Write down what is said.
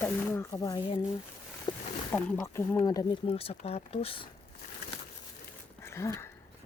Kita niyo, mga kabayan, eh. Tambak yung mga damit, mga sapatos. Ala.